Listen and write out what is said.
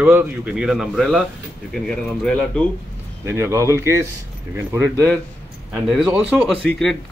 You can need an umbrella, you can get an umbrella too. Then your goggle case, you can put it there. And there is also a secret.